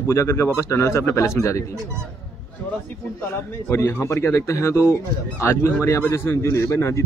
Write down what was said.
पूजा करके वापस टनल से अपने पैलेस में जाती थी। और यहाँ पर क्या देखते हैं तो आज भी हमारे यहाँ पर जैसे जो निर्भय नाथ जी।